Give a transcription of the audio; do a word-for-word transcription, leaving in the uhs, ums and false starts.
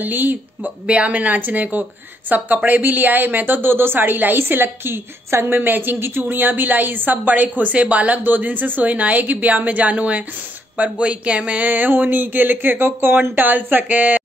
ली ब्याह में नाचने को। सब कपड़े भी ले आए, मैं तो दो दो साड़ी लाई सिलक की, संग में मैचिंग की चूड़ियां भी लाई। सब बड़े खुश है बालक, दो दिन से सोए ना आए कि ब्याह में जानो है। पर वही क्या मैं होनी के लिखे को कौन टाल सके।